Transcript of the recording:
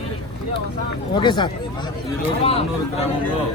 Okay sir. ఈరోజు మన్నూరు గ్రామంలో.